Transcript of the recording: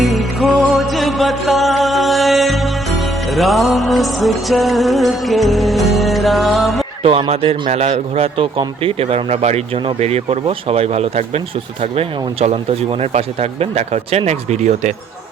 खोज बताए राम से चल के राम। তো আমাদের মেলা ঘোরা তো কমপ্লিট, এবার আমরা বাড়ির জন্য বেরিয়ে পড়বো। সবাই ভালো থাকবেন, সুস্থ থাকবেন এবং চলন্ত জীবনের পাশে থাকবেন। দেখা হচ্ছে নেক্সট ভিডিওতে।